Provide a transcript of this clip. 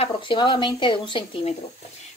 Aproximadamente de 1 centímetro.